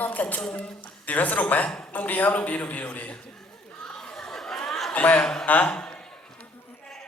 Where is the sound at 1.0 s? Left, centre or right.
Left.